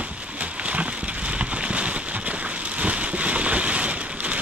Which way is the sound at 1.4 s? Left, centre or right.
Right.